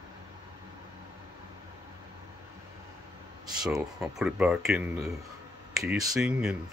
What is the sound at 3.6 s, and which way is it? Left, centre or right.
Speech, centre.